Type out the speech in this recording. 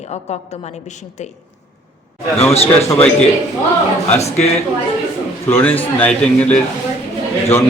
O koktwmani bisingtwi. নমস্কার সবাইকে। আজকে ফ্লোরেন্স নাইটিঙ্গেলের জন্ম।